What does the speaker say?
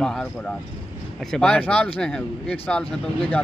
बाहर को रात। अच्छा, 5 साल से है वो, एक साल से तो ये।